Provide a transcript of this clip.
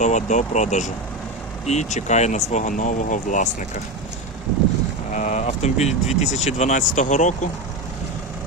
Готова до продажу і чекає на свого нового власника. Автомобіль 2012 року.